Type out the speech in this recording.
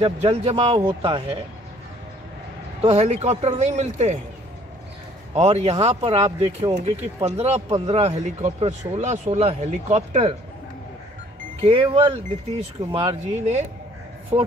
जब जल जमाव होता है तो हेलीकॉप्टर नहीं मिलते हैं और यहाँ पर आप देखे होंगे कि 15-15 हेलीकॉप्टर, 16-16 हेलीकॉप्टर केवल नीतीश कुमार जी ने।